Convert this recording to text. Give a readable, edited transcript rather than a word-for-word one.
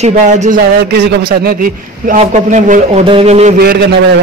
अच्छी बात जो ज़्यादा किसी को पसंद नहीं होती, आपको अपने ऑर्डर के लिए वेट करना पड़ेगा।